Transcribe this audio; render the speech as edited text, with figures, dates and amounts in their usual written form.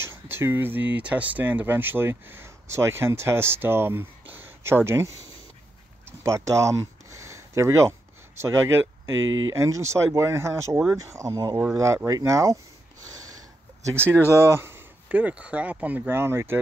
To the test stand eventually so I can test charging. But there we go. So I gotta get a engine side wiring harness ordered. I'm gonna order that right now. As you can see, there's a bit of crap on the ground right there.